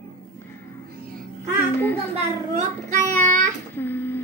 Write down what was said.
Kak, aku gambar love kayak.